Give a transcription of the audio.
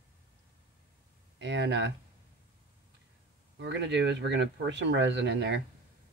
And what we're going to do is we're going to pour some resin in there.